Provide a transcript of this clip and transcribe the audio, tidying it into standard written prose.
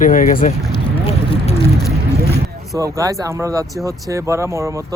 হয়ে গেছে। So guys, আমরা যাচ্ছি হচ্ছে বরাবর মতো।